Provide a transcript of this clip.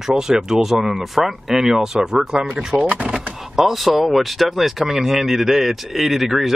Control, so you have dual zone in the front, and you also have rear climate control. Also, which definitely is coming in handy today, it's 80 degrees.